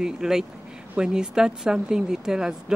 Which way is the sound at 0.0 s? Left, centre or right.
Centre.